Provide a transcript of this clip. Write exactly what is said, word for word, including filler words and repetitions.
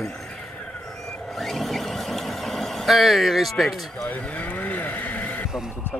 Ey, Respekt.